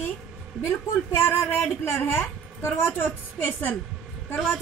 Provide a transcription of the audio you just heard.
बिल्कुल प्यारा red colour है, करवा चौथ स्पेशल, करवा।